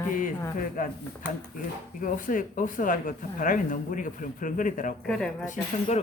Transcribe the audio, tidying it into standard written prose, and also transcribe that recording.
그러니까 이거 없어가지고 다 바람이 너무 부니까 푸렁푸렁거리더라고. 그래, 맞아. 신청거려.